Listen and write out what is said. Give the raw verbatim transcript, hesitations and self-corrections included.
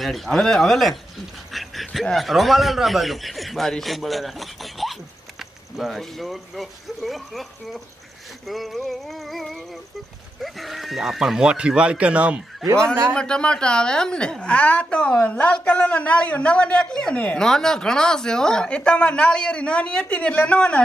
હવે લે, હવે લે. રોમાલાલ રા બાજુ. બારી શું બળેરા. બસ. આ પણ મોઠી વાળ કે નામ. વાણીમાં ટમાટા આવે એમ ને? આ તો લાલ કલર ના નાળિયેર નવા નીકળ્યા ને. નાના ઘણા છે હો. એ તમાર નાળિયેરી નાની હતી ને એટલે નાના.